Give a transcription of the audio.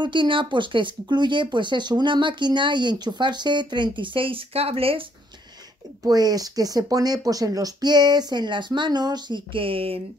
Rutina pues que incluye pues eso, una máquina y enchufarse 36 cables, pues que se pone pues en los pies, en las manos y que